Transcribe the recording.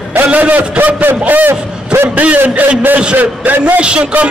And let us cut them off from being a nation. The nation come.